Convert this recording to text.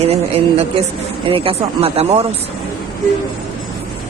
En lo que es, en el caso Matamoros.